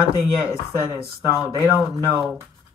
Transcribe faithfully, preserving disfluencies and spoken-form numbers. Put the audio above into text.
Nothing yet is set in stone. They don't know.